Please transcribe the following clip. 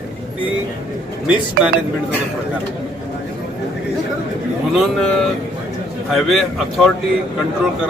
ती मिसमॅनेजमेंटचा जो प्रकार आहे. म्हणून highway authority control.